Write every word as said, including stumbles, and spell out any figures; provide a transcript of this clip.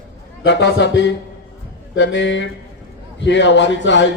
गटासाठी त्यांनी हे वारीचं आयोजन.